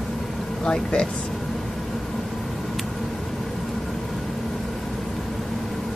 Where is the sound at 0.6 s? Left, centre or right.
Centre.